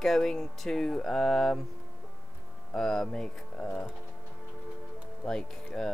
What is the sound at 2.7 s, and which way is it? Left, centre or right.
Speech, centre.